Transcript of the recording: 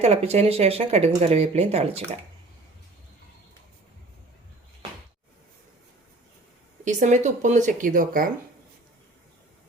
തിളപ്പിച്ചതിന് ശേഷം കടുകും കറിവേപ്പിലയും താളിച്ചിടാം. ഈ സമയത്ത് ഉപ്പൊന്ന് ചെക്ക് ചെയ്ത് നോക്കാം.